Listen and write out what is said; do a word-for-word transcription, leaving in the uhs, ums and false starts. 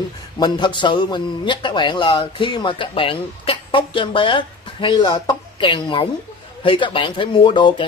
Mình thật sự mình nhắc các bạn là khi mà các bạn cắt tóc cho em bé hay là tóc càng mỏng thì các bạn phải mua đồ càng.